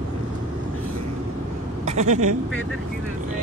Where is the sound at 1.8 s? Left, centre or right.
Right.